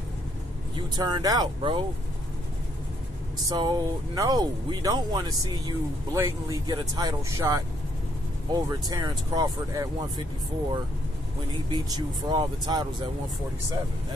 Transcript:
You turned out, bro. So, no, we don't want to see you blatantly get a title shot over Terence Crawford at 154 when he beat you for all the titles at 147.